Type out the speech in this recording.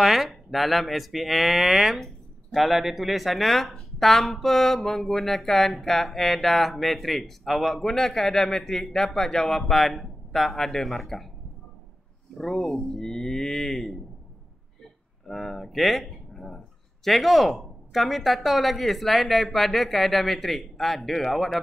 Dalam SPM, kalau dia tulis sana tanpa menggunakan kaedah matriks. Awak guna kaedah matrik, dapat jawapan tak ada markah. Rugi. Okey. Cikgu, kami tak tahu lagi selain daripada kaedah matrik. Ada, awak dah